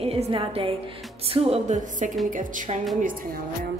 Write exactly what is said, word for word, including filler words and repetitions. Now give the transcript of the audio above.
It is now day two of the second week of training. Let me just turn y'all around.